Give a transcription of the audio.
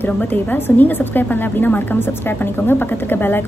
ரொம்ப தேவை. ஸோ நீங்கள் சப்ஸ்கிரைப் பண்ணல அப்படின்னா மறக்காம சப்ஸ்கிரைப் பண்ணிக்கோங்க. பக்கத்துல இருக்க பெல்.